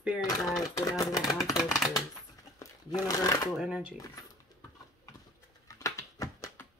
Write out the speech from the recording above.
Spirit guides, benevolent ancestors, universal energy.